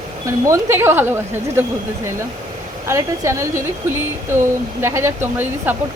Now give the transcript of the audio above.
মানে মন থেকে ভালোবাসা যেটা বলতে চাইলাম। আর একটা চ্যানেল যদি খুলি তো দেখা যাক, তোমরা যদি সাপোর্ট।